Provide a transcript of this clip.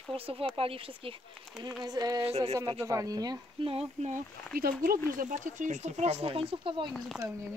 Po prostu włapali wszystkich, zamordowali, nie? No, no. I to w grudniu, zobaczcie, czy już po prostu końcówka wojny zupełnie, nie?